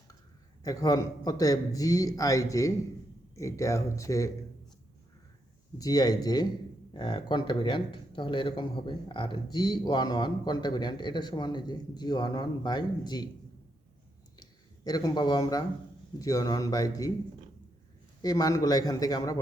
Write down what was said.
এখন অতএব জি I J, এটা হচ্ছে জি I J কন্ট্রাভেরিয়েন্ট, তাহলে এরকম হবে। আর জি ওয়ান ওয়ান কন্ট্রাভেরিয়েন্ট, এটা সমান এই যে G11 by G, এরকম পাবো আমরা, G11 by G. এই মানগুলো এখান থেকে আমরা।